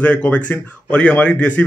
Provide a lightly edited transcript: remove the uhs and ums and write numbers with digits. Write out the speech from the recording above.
है कोवैक्सीन, और ये हमारी देसी।